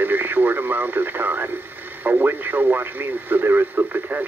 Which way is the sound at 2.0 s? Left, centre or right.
Right.